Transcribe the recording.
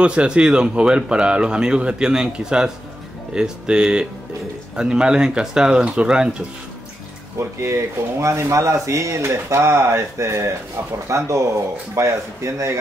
Así, don Jovel, para los amigos que tienen quizás animales encastados en sus ranchos. Porque con un animal así le está aportando, vaya, si tiene